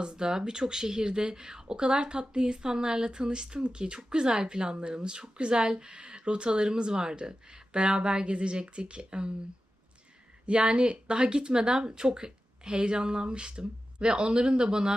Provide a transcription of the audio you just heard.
Birçok şehirde o kadar tatlı insanlarla tanıştım ki çok güzel planlarımız, çok güzel rotalarımız vardı. Beraber gezecektik. Yani daha gitmeden çok heyecanlanmıştım. Ve onların da bana